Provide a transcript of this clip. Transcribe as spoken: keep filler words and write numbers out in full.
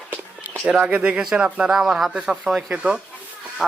এর আগে দেখেছেন আপনারা, আমার হাতে সবসময় খেত।